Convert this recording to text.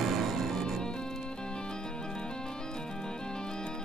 (no speech)